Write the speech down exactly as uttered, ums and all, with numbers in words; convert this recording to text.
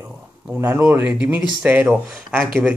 Un onore di ministero, anche perché.